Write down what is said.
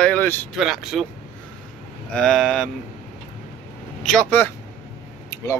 Balers, twin axle. Chopper. We'll have